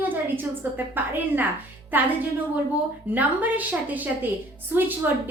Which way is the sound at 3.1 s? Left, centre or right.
Right.